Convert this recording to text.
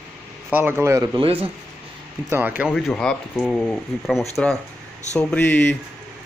Fala galera, beleza? Então, aqui é um vídeo rápido que eu vim para mostrar sobre